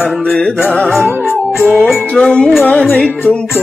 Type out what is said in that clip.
சார்ந்துதான் தோற்றம் அனைத்தும்.